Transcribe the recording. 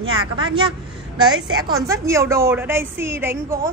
Nhà các bác nhá. Đấy, sẽ còn rất nhiều đồ ở đây, xi đánh gỗ.